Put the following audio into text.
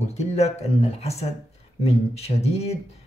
قلت لك أن الحسد من شديد.